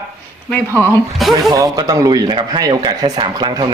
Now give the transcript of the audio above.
ไม่พร้อม ไม่พร้อมก็ต้องลุยนะครับ ให้โอกาสแค่ 3 ครั้งเท่านั้น